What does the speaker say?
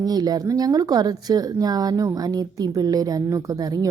ഇറങ്ങിയില്ലായിരുന്നു. ഞങ്ങൾ കുറച്ച്, ഞാനും അനിയത്തിയും പിള്ളേരും അന്നൊക്കെ ഒന്ന് ഇറങ്ങി.